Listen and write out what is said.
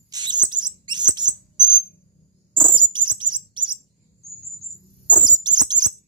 (no speech)